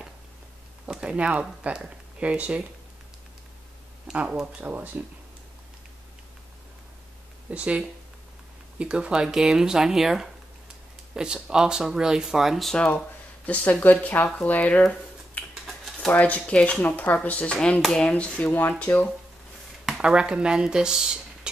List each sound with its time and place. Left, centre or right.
0.8 s speech: centre
4.3 s speech: centre
4.6 s speech: right
7.5 s speech: centre
13.5 s speech: left
15.6 s typing: centre
16.1 s speech: left
18.5 s speech: left
19.9 s speech: centre